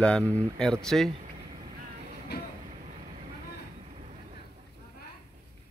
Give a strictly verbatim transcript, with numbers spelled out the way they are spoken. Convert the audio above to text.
R C.